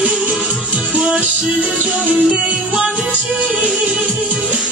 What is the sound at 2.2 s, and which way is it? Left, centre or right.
Music, right.